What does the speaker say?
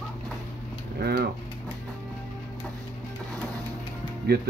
Now, get